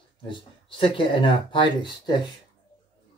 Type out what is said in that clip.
Is stick it in a Pyrex dish.